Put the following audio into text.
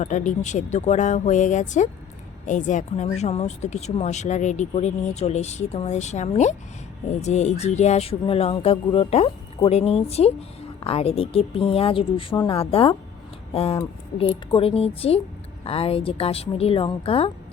ছটা ডিম সেদ্ধ করা হয়ে গেছে। এই যে এখন আমি সমস্ত কিছু মশলা রেডি করে নিয়ে চলে এসেছি তোমাদের সামনে। এই যে এই জিরে আর শুকনো লঙ্কা গুঁড়োটা করে নিয়েছি, আর এদিকে পেঁয়াজ, রসুন, আদা গ্রেট করে নিয়েছি, আর এই যে কাশ্মীরি লঙ্কা।